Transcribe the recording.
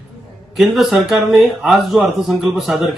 केंद्र सरकारने आज जो अर्थसंकल्प सादर